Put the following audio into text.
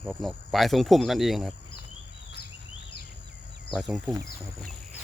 รอบนอกปลายทรงพุ่มนั่นเองนะครับ ปลายทรงพุ่มนะครับผม